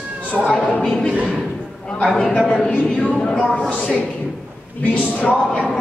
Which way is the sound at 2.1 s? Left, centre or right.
Centre.